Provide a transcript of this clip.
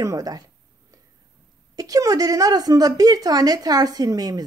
Model. İki modelin arasında bir tane ters ilmeğimiz.